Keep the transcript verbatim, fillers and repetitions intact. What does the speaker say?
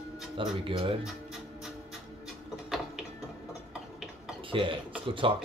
That'll be good. Okay, let's go talk.